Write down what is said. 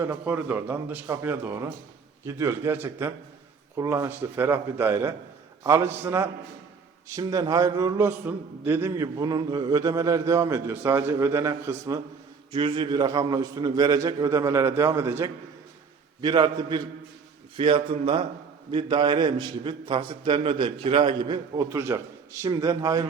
Böyle koridordan dış kapıya doğru gidiyoruz. Gerçekten kullanışlı, ferah bir daire. Alıcısına şimdiden hayırlı uğurlu olsun. Dediğim gibi bunun ödemeleri devam ediyor. Sadece ödenen kısmı cüzi bir rakamla üstünü verecek, ödemelere devam edecek. 1+1 fiyatında bir daireymiş gibi taksitlerini ödeyip kira gibi oturacak. Şimdiden hayırlı.